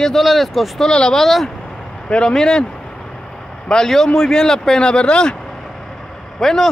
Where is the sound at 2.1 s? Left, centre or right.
Centre.